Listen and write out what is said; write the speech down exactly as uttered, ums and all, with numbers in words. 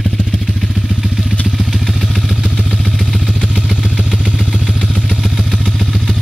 (no speech)